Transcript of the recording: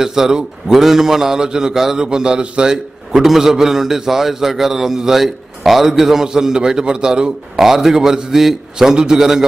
చేస్తారు. గృహ నిర్మాణ ఆలోచనలు కార్యరూపం దాలుస్తాయి. కుటుంబ సభ్యుల నుండి సహాయ సహకారాలు అందుతాయి. ఆరోగ్య సమస్యల నుండి బయటపడతారు. ఆర్థిక పరిస్థితి సంతృప్తికరంగా.